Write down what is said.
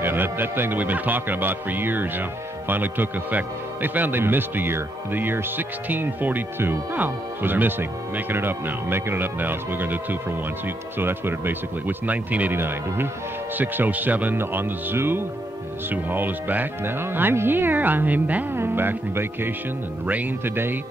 Yeah, that thing that we've been talking about for years finally took effect. They found they missed a year. The year 1642 was missing. Making it up now. Making it up now, so we're going to do 2 for 1. So that's what it basically was, 1989. 6:07 on the Zoo. Sue Hall is back now. I'm here. I'm back. We're back from vacation and rain today.